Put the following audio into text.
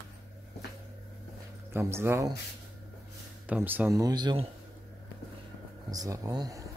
Там зал, там санузел, зал.